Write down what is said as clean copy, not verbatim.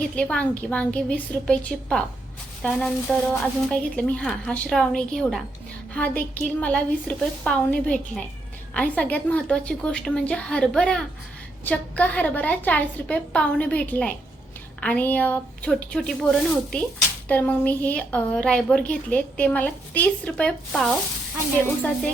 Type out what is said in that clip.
घेतले वांगी, वांगी 20 रुपयाची पाव. त्यानंतर अजून काय घेतलं मी, हा श्रावणी घेवडा, हा देखील मला 20 रुपये पावने भेटला आहे. आणि सगळ्यात महत्त्वाची गोष्ट म्हणजे हरभरा, चक्क हरभरा 40 रुपये पावने भेटला आहे. आणि छोटी छोटी बोरं नव्हती, तर मग मी ही रायबोर घेतले, ते मला 30 रुपये पाव. हे ऊसाचे.